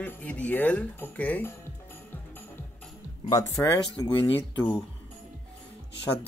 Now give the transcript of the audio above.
EDL, okay. But first we need to shut